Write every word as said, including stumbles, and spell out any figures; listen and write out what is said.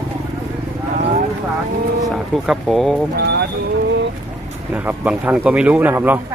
สาธุครับผม นะครับ บางท่านก็ไม่รู้นะครับเนาะ